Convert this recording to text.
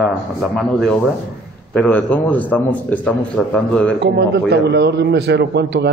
La mano de obra, pero de todos modos estamos tratando de ver cómo anda el tabulador de un mesero, cuánto gana.